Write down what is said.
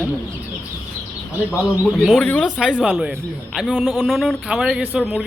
অনেক ভালো মুরগি। মুরগিগুলো সাইজ ভালো এর। আমি অন্য অন্য অন্য খামারে গেছি, ওর মুরগি।